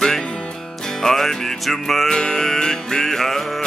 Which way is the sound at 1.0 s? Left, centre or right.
Centre.